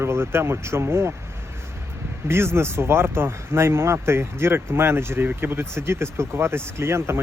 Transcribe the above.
Тему, чому бізнесу варто наймати дірект-менеджерів, які будуть сидіти, спілкуватися з клієнтами.